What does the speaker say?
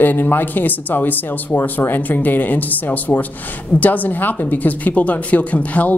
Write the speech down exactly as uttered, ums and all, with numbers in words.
and in my case it's always Salesforce or entering data into Salesforce, doesn't happen because people don't feel compelled.